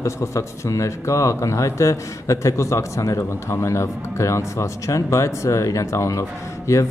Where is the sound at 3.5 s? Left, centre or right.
Left.